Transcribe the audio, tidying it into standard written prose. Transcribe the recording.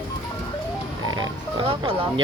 แล้วก็กดล็อก